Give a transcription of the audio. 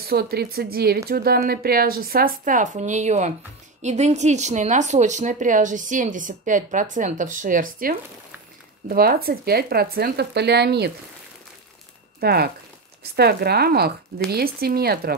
639 у данной пряжи. Состав у нее идентичный носочной пряжи, 75% шерсти, 25% полиамид. Так, в 100 граммах 200 метров.